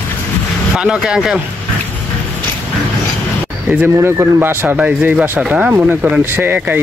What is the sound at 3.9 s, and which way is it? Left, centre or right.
Speech, right.